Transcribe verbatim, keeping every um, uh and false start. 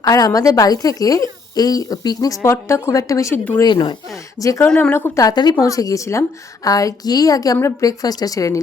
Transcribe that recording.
আর আমাদের বাড়ি থেকে এই পিকনিক স্পটটা খুব একটা বেশি দূরে নয়, যে কারণে আমরা খুব তাড়াতাড়ি পৌঁছে গিয়েছিলাম। আর গিয়েই আগে আমরা ব্রেকফাস্টটা সেরে নিলাম।